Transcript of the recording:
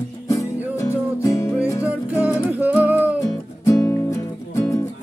यो त तिम्रै धड्कन हो।